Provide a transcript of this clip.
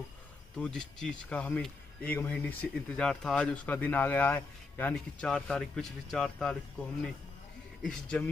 तो जिस चीज़ का हमें एक महीने से इंतज़ार था, आज उसका दिन आ गया है। यानी कि 4 तारीख, पिछली 4 तारीख को हमने इस ज़मीन।